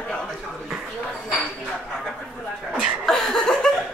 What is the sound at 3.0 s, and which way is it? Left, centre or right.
Laughter, centre.